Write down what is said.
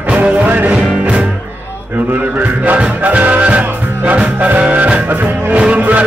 I don't.